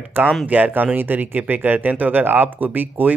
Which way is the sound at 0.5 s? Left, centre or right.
Right.